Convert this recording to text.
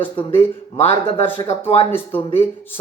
చేస్తుంది, మార్గదర్శకత్వాన్ని ఇస్తుంది.